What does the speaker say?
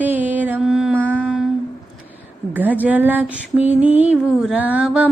తేరమ్మ. గజలక్ష్మి నీవు రావ.